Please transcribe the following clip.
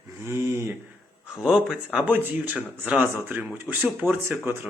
Ні. Хлопець або дівчина зразу отримують усю порцію, котру